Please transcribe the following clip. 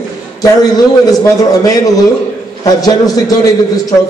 Gary Liu and his mother, Amanda Liu, have generously donated this trophy.